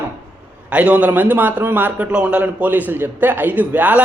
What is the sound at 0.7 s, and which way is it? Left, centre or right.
A man's voice, centre.